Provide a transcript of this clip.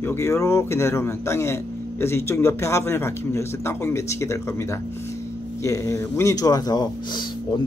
여기 이렇게 내려오면 땅에, 그래서 이쪽 옆에 화분에 박히면 여기서 땅콩이 맺히게 될 겁니다. 예, 운이 좋아서.